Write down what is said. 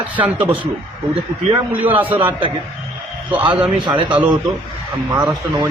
शांत बसलो तर उद्या कुठल्याही मुलीवर असं राग टाकेल. सो आज आम्ही शाळेत आलो होतो. महाराष्ट्र नव.